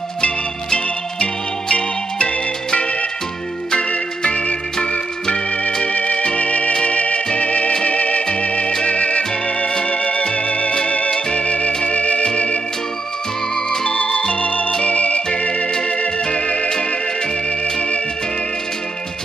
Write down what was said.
(no speech)